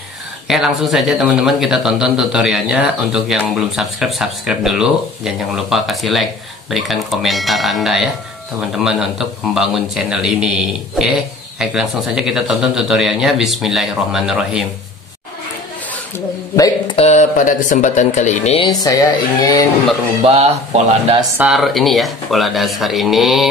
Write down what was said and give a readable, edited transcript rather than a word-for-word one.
Oke, langsung saja teman-teman kita tonton tutorialnya. Untuk yang belum subscribe, subscribe dulu. Dan jangan lupa kasih like, berikan komentar Anda ya teman-teman untuk membangun channel ini. Oke, baik, langsung saja kita tonton tutorialnya. Bismillahirrahmanirrahim. Baik, pada kesempatan kali ini saya ingin merubah pola dasar ini ya. Pola dasar ini.